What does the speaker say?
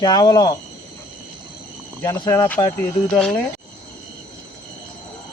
కేవలం జనసేన పార్టీ ఎదుగుదలని.